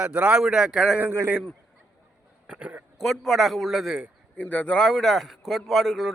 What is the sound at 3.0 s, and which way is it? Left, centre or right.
A man's voice, centre.